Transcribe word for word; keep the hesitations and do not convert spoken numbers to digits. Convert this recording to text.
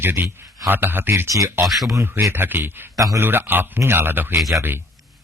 যদি হাতাহাতির চেয়ে অশোভন হয়ে থাকে, তাহলে ওরা আপনি আলাদা হয়ে যাবে।